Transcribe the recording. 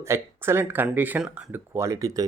Excellent condition and క్వాలిటీతో.